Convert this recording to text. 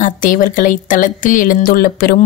அத்தேவர்களை இத்தலத்தில் எழுந்துள்ள.